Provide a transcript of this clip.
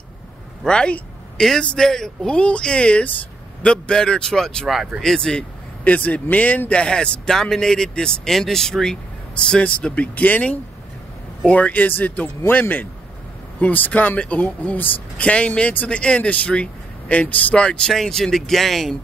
Right? Who is the better truck driver? Is it men that has dominated this industry since the beginning? Or is it the women who's came into the industry and start changing the game?